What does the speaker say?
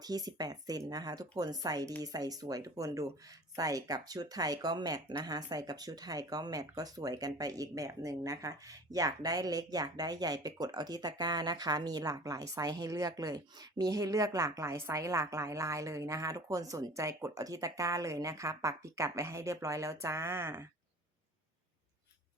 ที่ 18 เซนนะคะ ทุกคนใส่ดีใส่สวยทุกคนดูใส่กับชุดไทยก็ match นะคะ ใส่กับชุดไทยก็ match ก็สวยกันไปอีกแบบหนึ่งนะคะ อยากได้เล็กอยากได้ใหญ่ไปกดเอาที่ตะกร้านะคะ มีหลากหลายไซส์ให้เลือกเลย มีให้เลือกหลากหลายไซส์หลากหลายลายเลยนะคะ ทุกคนสนใจกดเอาที่ตะกร้าเลยนะคะ ปักพิกัดไว้ให้เรียบร้อยแล้วจ้า